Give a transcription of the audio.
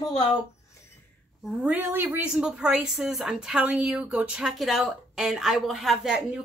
Below. Really reasonable prices. I'm telling you, go check it out. And I will have that new